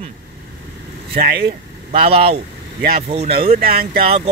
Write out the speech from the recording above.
Sảy, bà bầu và phụ nữ đang cho.